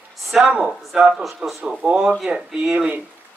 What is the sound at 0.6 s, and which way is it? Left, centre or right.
Speech, centre.